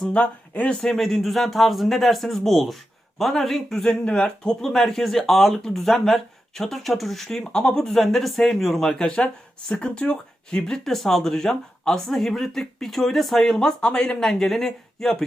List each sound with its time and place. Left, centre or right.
0.0 s speech: left
0.8 s a man's voice: centre
4.0 s speech: centre